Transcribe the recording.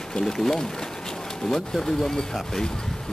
A little longer. But once everyone was happy,